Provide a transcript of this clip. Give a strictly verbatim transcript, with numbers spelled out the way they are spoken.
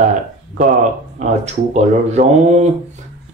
Có chú có rong.